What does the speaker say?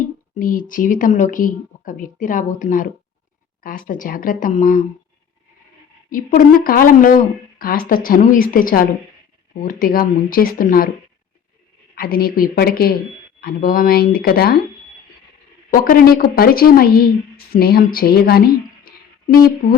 నీ జీవితంలోకి ఒక వ్యక్తి రాబోతున్నారు. కాస్త జాగ్రత్తమ్మా. ఇప్పుడున్న కాలంలో కాస్త చనువు ఇస్తే చాలు, పూర్తిగా ముంచేస్తున్నారు. అది నీకు ఇప్పటికే అనుభవమైంది కదా. ఒకరు నీకు పరిచయం అయ్యి స్నేహం చేయగానే నీ